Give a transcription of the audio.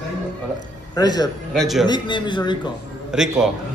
Recep. Recep. Nickname is Rico. Rico.